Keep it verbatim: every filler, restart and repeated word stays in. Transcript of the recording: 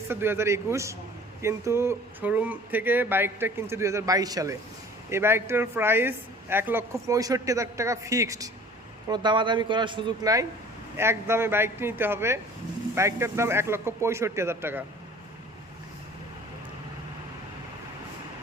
দুই হাজার একুশ, কিন্তু শোরুম থেকে বাইকটা কিনছে দুই হাজার বাইশ সালে। এই বাইকটার প্রাইস এক লক্ষ পঁয়ষট্টি হাজার টাকা ফিক্সড, কোনো দামাদামি করার সুযোগ নাই। এক দামে বাইকটি নিতে হবে। বাইকটার দাম এক লক্ষ পঁয়ষট্টি হাজার টাকা।